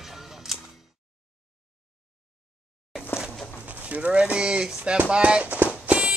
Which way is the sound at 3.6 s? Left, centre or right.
Right.